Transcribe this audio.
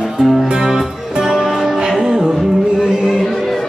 Help me.